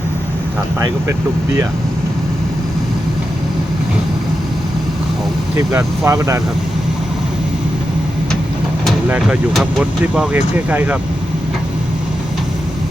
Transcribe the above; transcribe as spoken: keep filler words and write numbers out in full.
ถัดไปก็เป็นหนุ่มเบียร์ ของทีมงานฟ้าบันดาลครับ และก็อยู่ข้างบนที่มองเห็นใกล้ๆครับ